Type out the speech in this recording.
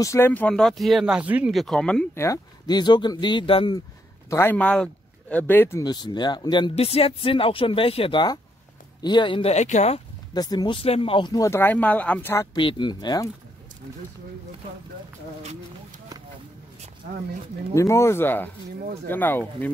Muslim von dort hier nach Süden gekommen, ja, die dann dreimal beten müssen, ja. Und dann bis jetzt sind auch schon welche da, hier in der Ecke, dass die Muslimen auch nur dreimal am Tag beten, ja. Mimosa. Mimosa. Genau.